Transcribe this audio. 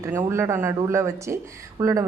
உள்ளடம் நடுவில் வச்சு உள்ளடம்.